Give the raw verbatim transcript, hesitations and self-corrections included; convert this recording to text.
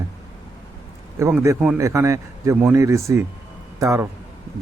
এবং দেখুন এখানে যে মনি ঋষি তার।